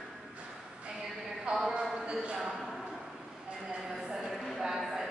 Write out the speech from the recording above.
And you're going to color over the jump, and then the center to the back side.